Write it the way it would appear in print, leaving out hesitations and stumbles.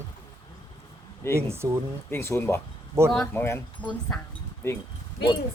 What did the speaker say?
วิ่ง ศูนย์ วิ่งศูนย์บ่ บน โมเมน บนสาม วิ่ง วิ่ง